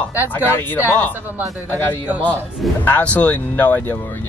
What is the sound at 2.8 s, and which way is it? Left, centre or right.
Speech, centre.